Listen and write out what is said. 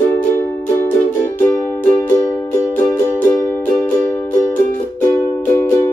(no speech)